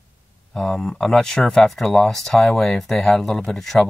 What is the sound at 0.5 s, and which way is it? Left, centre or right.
Speech, centre.